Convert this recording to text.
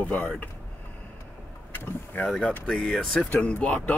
Boulevard. Yeah, they got the Sifton blocked